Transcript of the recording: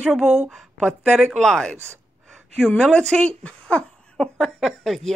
Miserable, pathetic lives. Humility? Yeah.